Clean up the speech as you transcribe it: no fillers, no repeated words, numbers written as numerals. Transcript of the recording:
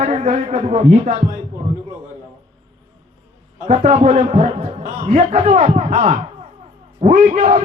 धणी कत गो? ई तार माहित पडो, निकळो घर। कतरा बोले फरक। एकच वात। हा। उई केरो